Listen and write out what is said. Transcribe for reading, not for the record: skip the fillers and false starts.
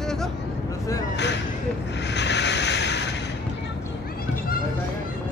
No sé, no sé.